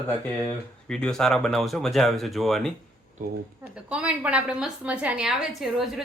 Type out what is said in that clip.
હતા કે વિડીયો સારા બનાવો છો, મજા આવે છે જોવાની. તો કોમેન્ટ પણ આપણે મસ્ત મજાની આવે છે રોજ રોજ.